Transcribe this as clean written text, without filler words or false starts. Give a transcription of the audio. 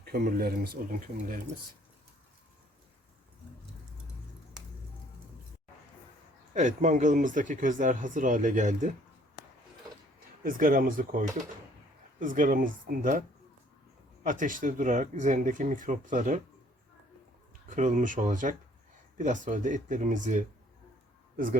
Kömürlerimiz, odun kömürlerimiz. Evet, mangalımızdaki közler hazır hale geldi. Izgaramızı koyduk. Izgaramızın da ateşte durarak üzerindeki mikropları kırılmış olacak. Biraz sonra da etlerimizi ızgara